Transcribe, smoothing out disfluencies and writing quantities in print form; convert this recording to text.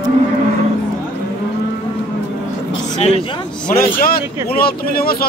Murodjon 16 millionga.